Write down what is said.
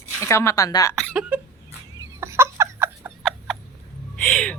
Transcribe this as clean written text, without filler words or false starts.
Ikaw matanda.